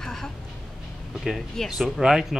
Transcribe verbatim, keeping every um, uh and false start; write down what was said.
Haha. Okay. Yes. So right now.